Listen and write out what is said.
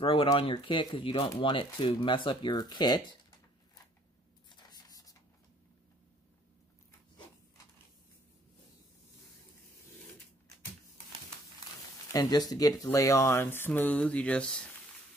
Throw it on your kit because you don't want it to mess up your kit. And just to get it to lay on smooth, you just